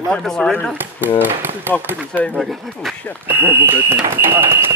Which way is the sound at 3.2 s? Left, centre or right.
Right.